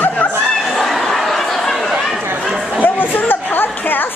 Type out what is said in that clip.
It was in the podcast.